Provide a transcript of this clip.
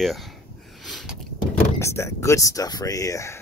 Yeah, it's that good stuff right here.